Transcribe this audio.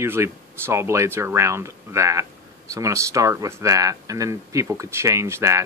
Usually saw blades are around that. So I'm going to start with that, and then people could change that.